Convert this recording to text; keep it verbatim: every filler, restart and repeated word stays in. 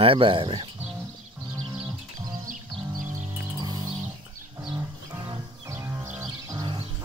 Hi, baby.